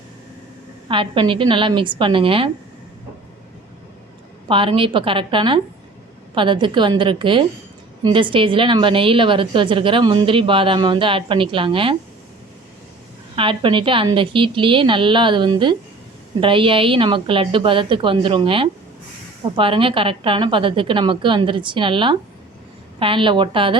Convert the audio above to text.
Add பண்ணிவிட்டு நல்லா mix பண்ணுங்கள். பாருங்கள், இப்போ கரெக்டான பதத்துக்கு வந்திருக்கு. இந்த ஸ்டேஜில் நம்ம நெய்யில் வறுத்து வச்சுருக்கிற முந்திரி பாதாமை வந்து ஆட் பண்ணிக்கலாங்க. ஆட் பண்ணிவிட்டு அந்த ஹீட்லேயே நல்லா அது வந்து ட்ரை ஆகி நமக்கு லட்டு பதத்துக்கு வந்துருங்க. இப்போ பாருங்கள், கரெக்டான பதத்துக்கு நமக்கு வந்துருச்சு. நல்லா பேனில் ஒட்டாத.